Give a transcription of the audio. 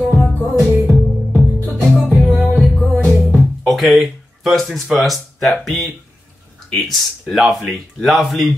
Okay, first things first, that beat, it's lovely. Lovely.